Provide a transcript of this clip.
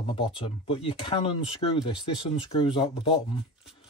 On the bottom, but you can unscrew this. This unscrews out the bottom.